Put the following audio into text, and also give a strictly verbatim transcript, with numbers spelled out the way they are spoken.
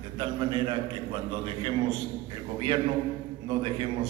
De tal manera que cuando dejemos el gobierno, no dejemos